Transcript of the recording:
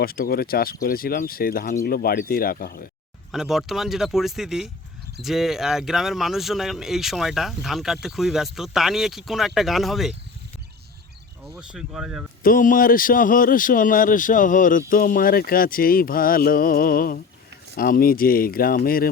কষ্ট করে চাষ করেছিলাম, সেই ধানগুলো বাড়িতেই রাখা হবে। মানে বর্তমান যেটা পরিস্থিতি যে গ্রামের মানুষজন এখন এই সময়টা ধান কাটতে খুবই ব্যস্ত, তা নিয়ে কি কোনো একটা গান হবে? অবশ্যই করা যাবে। তোমার শহর সোনার শহর তোমার কাছেই ভালো, আমি যে গ্রামের।